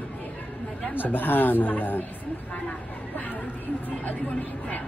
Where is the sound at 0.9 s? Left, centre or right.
Left.